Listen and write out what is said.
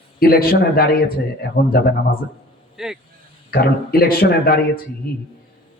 ইলেকশনে দাঁড়িয়েছে, এখন যাবে নামাজে। কারণ ইলেকশনে দাঁড়িয়েছি।